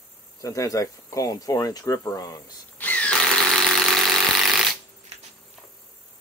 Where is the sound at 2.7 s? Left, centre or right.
Centre.